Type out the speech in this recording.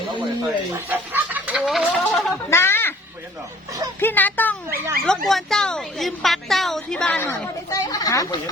นะ พี่นะต้องรบกวนเจ้ายืมปลั๊กเจ้าที่บ้านหน่อย ฮะ